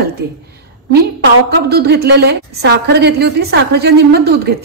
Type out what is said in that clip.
घालते. मी पाव कप दूध घेतलेले, साखर घेतली होती, साखरेच्या निम्म दूध घेतले.